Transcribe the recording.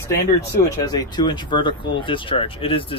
Standard sewage has a 2-inch vertical discharge. It is